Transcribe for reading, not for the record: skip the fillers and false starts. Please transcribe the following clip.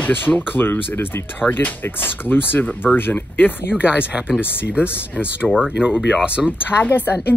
Additional clues, it is the Target exclusive version. If you guys happen to see this in a store, you know what would be awesome? Tag us on